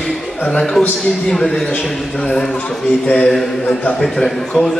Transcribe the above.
Rakouský tým vedený naším trenérem, už to víte, leta Petrem Koudem.